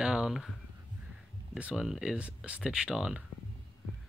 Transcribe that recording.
Down. This one is stitched on.